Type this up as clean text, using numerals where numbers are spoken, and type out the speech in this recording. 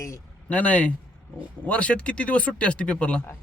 नाही नाही, वर्षात किती दिवस सुट्टी असते पेपरला?